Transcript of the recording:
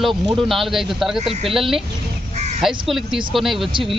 3, 4, 5 తరగతుల పిల్లల్ని హై స్కూల్కి తీసుకొని వచ్చి.